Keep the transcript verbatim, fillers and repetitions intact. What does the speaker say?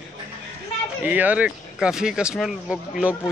ये यार काफ़ी कस्टमर लोग।